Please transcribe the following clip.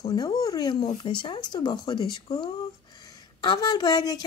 خونه و روی مبل نشست و با خودش گفت اول باید.